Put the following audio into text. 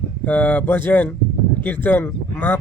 भजन, कीर्तन.